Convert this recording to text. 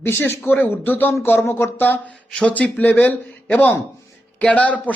বিশেষ করে ঊর্ধ্বতন কর্মকর্তা, সচিব লেভেল এবং ক্যাডার।